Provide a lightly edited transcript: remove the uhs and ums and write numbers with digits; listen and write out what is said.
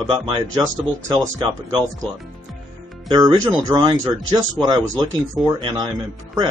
About my adjustable telescopic golf club. Their original drawings are just what I was looking for, and I am impressed.